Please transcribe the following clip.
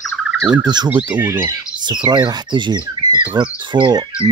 وانتو شو بتقولوا؟ السفراي رح تجي تغط فوق.